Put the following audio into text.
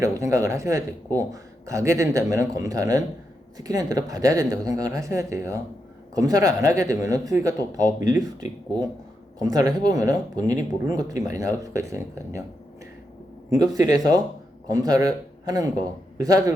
라고 생각을 하셔야 되고, 가게 된다면 검사는 시키는 대로 받아야 된다고 생각을 하셔야 돼요. 검사를 안 하게 되면 수위가 또 더 밀릴 수도 있고, 검사를 해보면 본인이 모르는 것들이 많이 나올 수가 있으니까요. 응급실에서 검사를 하는 거, 의사들.